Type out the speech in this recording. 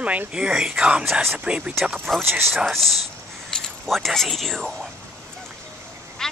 Here he comes as the baby duck approaches us. What does he do?